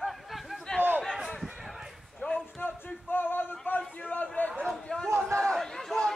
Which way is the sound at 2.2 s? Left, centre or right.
Left.